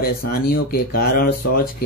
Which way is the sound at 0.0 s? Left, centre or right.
Left.